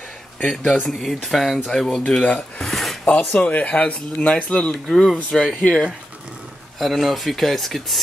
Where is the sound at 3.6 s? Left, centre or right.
Left.